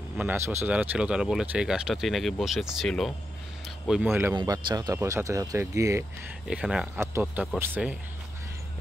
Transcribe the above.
মানে আশেপাশে যারা ছিল তারা বলেছে এই গাছটাতেই নাকি বসেছিল ওই মহিলা এবং বাচ্চা। তারপরে সাথে সাথে গিয়ে এখানে আত্মহত্যা করছে।